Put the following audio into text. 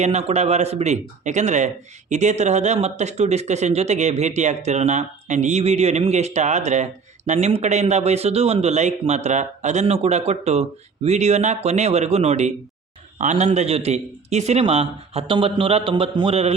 ಕೂಡ ಬಾರಿಸಿಬಿಡಿ. ಯಾಕೆಂದರೆ ಇದೇ ತರಹದ ಮತ್ತಷ್ಟು ಡಿಸ್ಕಷನ್ ಜೊತೆಗೆ ಭೇಟಿಯಾಗ್ತಿರೋಣ. ಆ್ಯಂಡ್ ಈ ವಿಡಿಯೋ ನಿಮಗೆ ಇಷ್ಟ ಆದರೆ ನಾನು ನಿಮ್ಮ ಕಡೆಯಿಂದ ಬಯಸೋದು ಒಂದು ಲೈಕ್ ಮಾತ್ರ. ಅದನ್ನು ಕೂಡ ಕೊಟ್ಟು ವಿಡಿಯೋನ ಕೊನೆವರೆಗೂ ನೋಡಿ. ಆನಂದ ಜ್ಯೋತಿ ಈ ಸಿನಿಮಾ 1993ರಲ್ಲಿ.